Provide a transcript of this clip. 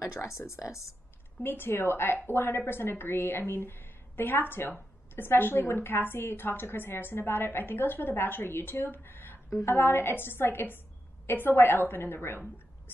Addresses this. Me too. I 100% agree. I mean, they have to, especially when Cassie talked to Chris Harrison about it. I think it was for The Bachelor YouTube about it. It's just like, it's the white elephant in the room.